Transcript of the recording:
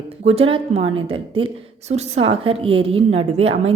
குஜராத் மாநிலத்தில் சுர்சாகர் ஏரியின் நடுவே.